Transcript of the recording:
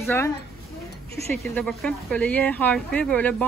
Güzel. Şu şekilde bakın. Böyle Y harfi böyle.